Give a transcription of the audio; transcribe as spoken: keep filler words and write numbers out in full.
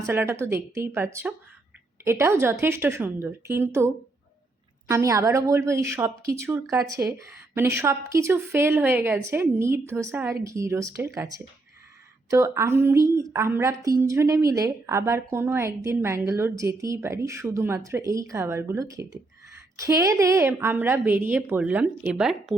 মশলাটা তো দেখতেই পাচ্ছ, এটাও যথেষ্ট সুন্দর। কিন্তু আমি আবারও বলবো, এই সব কিছুর কাছে, মানে সব কিছু ফেল হয়ে গেছে নীর ধোসা আর ঘি রোস্টের কাছে। তো আমি আমরা তিনজনে মিলে আবার কোনো একদিন ব্যাঙ্গালোর যেতেই পারি শুধুমাত্র এই খাবারগুলো খেতে। খেয়ে দেয়ে আমরা বেরিয়ে পড়লাম এবার।